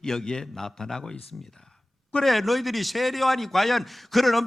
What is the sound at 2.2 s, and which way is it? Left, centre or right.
A man's voice, centre.